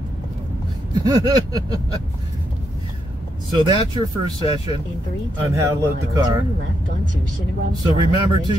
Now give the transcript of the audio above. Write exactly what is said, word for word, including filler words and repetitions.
So that's your first session on how to load the car. Turn left onto Shinarump So remember to